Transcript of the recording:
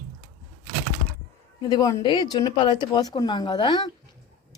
ఇదిగోండి జున్ను పాలు అయితే పోసుకున్నాం కదా.